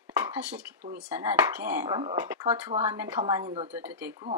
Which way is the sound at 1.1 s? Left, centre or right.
Centre.